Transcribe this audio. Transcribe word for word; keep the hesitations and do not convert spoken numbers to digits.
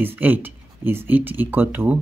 Is eight. Is it equal to?